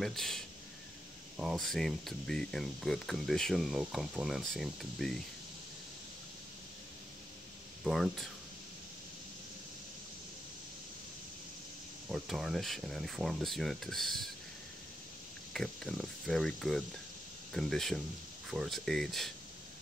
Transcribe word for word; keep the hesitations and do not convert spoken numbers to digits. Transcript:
All seem to be in good condition. No components seem to be burnt or tarnished in any form. This unit is kept in a very good condition for its age.